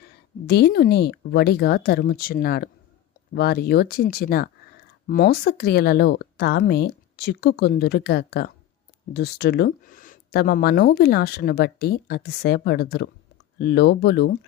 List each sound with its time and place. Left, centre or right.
0.4 s speech: left